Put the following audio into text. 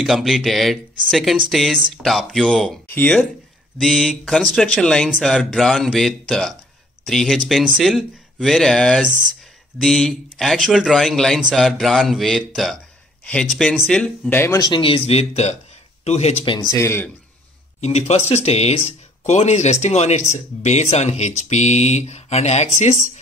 Completed second stage top view. Here the construction lines are drawn with 3H pencil, whereas the actual drawing lines are drawn with H pencil. Dimensioning is with 2H pencil. In the first stage, cone is resting on its base on HP and axis.